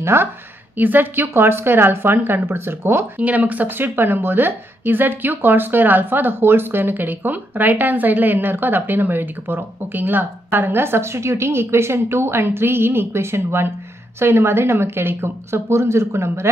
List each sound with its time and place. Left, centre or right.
0.0 s a woman's voice: right
0.7 s speech: right
3.2 s speech: right